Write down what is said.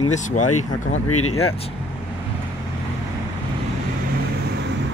This way, I can't read it yet.